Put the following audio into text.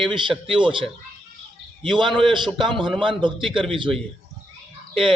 એવી શક્તિઓ છે. યુવાનોએ શું કામ હનુમાન ભક્તિ કરવી જોઈએ એ.